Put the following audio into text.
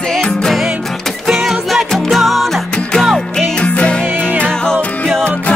This pain, it feels like I'm gonna go insane. I hope you're.